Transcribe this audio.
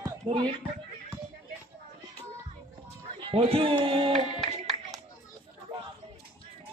Lorin. 4-2.